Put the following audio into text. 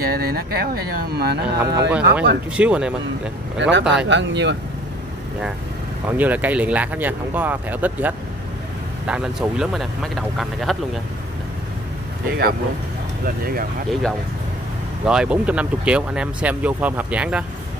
Về thì nó kéo mà nó không có chút xíu anh em ơi. Nè, lóng tay. Hơn nhiêu à. Dạ. Còn như là cây liền lạc hết nha, không có thẹo tích gì hết. Đang lên sùi lắm rồi nè, mấy cái đầu cành này hết luôn nha. Dễ gồng luôn. Lên dễ gồng hết. Dễ gồng. Rồi 450 triệu anh em xem vô form hợp nhãn đó.